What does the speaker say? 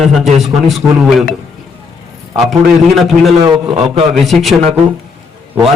చేసుకొని స్కూల్కి పోయేది. అప్పుడు ఎదిగిన పిల్లల ఒక విశిక్షణకు.